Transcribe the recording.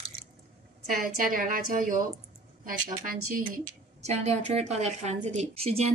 再加点辣椒油，来搅拌均匀，将料汁倒在盘子里。时间。